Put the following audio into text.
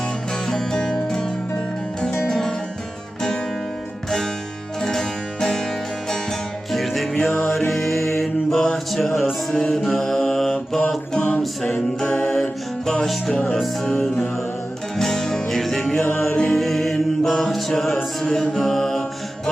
Girdim yarın bahçesine, bakmam senden başkasına. Girdim yarın bahçesine.